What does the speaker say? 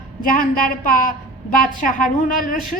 জাহানদার পা বাদশাহ হারুন আল রশিদ।